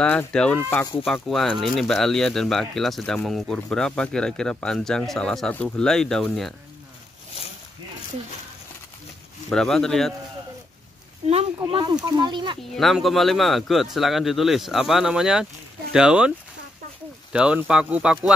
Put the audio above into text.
Daun paku-pakuan. Ini Mbak Alia dan Mbak Akila sedang mengukur berapa kira-kira panjang salah satu helai daunnya. Berapa terlihat? 6,7. 6,5. Good, silakan ditulis. Apa namanya? Daun paku-pakuan.